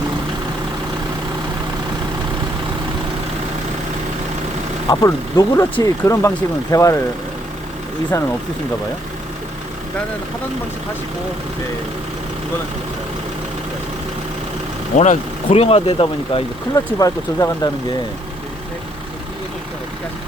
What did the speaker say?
앞으로 no clutch 그런 방식은 개발 의사는 없으신가 봐요? 일단은 하던 방식 하시고 이제 그거는 저도 잘 모르겠어요. 워낙 고령화되다 보니까 이제 클러치 밟고 조작한다는 게. 이제 거기에서 어떻게 하실지.